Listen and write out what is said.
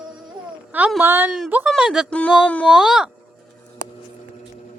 Aman, buka man dat momo.